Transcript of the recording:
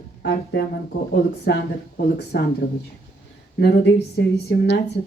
Артеменко Олександр Олександрович. Народився 18